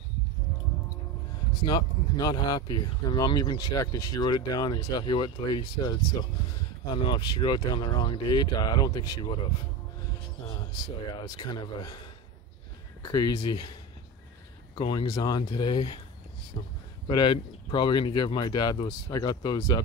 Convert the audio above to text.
It's not happy. My mom even checked and she wrote it down exactly what the lady said. So I don't know if she wrote down the wrong date. I don't think she would have. So yeah, it's kind of a crazy goings on today. So, but I'm probably gonna give my dad those. I got those.